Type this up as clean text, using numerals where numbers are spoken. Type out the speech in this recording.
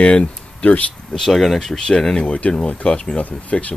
And so I got an extra set anyway. It didn't really cost me nothing to fix it.